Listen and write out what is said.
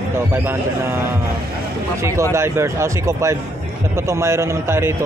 Ito, 500 na Seiko Divers, Seiko 5. Tapos ito, mayroon naman tayo rito.